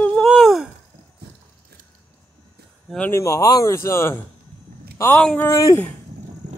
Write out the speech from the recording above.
I need my hungry son. Hungry.